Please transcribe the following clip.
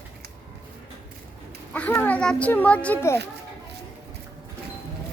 এখন আমরা যাচ্ছি মসজিদে।